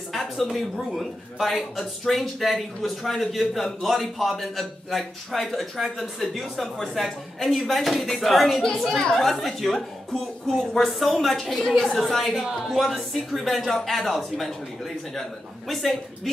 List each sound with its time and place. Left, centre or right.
0.1 s a man's voice: centre
9.2 s a man's voice: centre
15.7 s a man's voice: centre